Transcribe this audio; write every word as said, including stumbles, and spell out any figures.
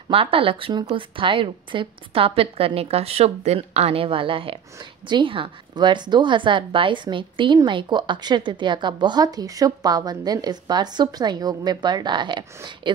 माता लक्ष्मी को स्थायी रूप से स्थापित करने का शुभ दिन आने वाला है। जी हाँ, वर्ष दो हज़ार बाईस में तीन मई को अक्षय तृतीया का बहुत ही शुभ पावन दिन इस बार शुभ संयोग में पड़ रहा है। इस